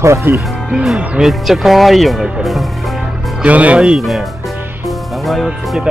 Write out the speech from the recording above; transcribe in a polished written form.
かわいい。めっちゃ可愛いよね、これ。いやね。可愛いね。名前を付けた。